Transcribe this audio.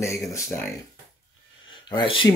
Megan Thee Stallion. All right, she